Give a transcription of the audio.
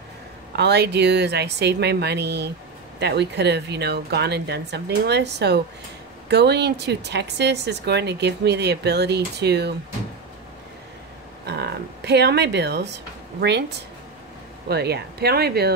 All I do is I save my money that we could have, you know, gone and done something with. So going to Texas is going to give me the ability to pay all my bills, rent, well, yeah, pay all my bills.